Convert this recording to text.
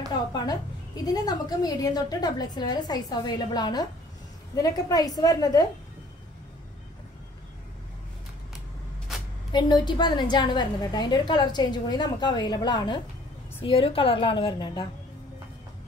ടോപ്പാണ്. ഇതിന് നമുക്ക് മീഡിയം തൊട്ട് XXL വരെ സൈസ് അവൈലബിൾ ആണ്. ഇതിനൊക്കെ പ്രൈസ് വരുന്നത് 815 ആണ് വരുന്നത് കേട്ടോ. അതിന്റെ ഒരു കളർ ചേഞ്ച് കൂടി നമുക്ക് അവൈലബിൾ ആണ്. ഈ ഒരു കളറിലാണ് വരുന്നത് കേട്ടോ.